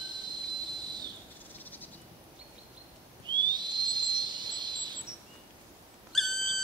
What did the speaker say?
(no speech)